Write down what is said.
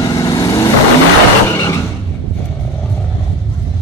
(no speech)